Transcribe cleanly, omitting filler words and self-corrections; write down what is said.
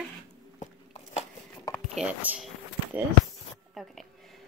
Get this. Okay.